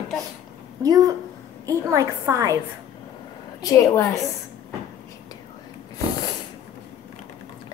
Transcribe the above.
You've eaten like 5. She ate less.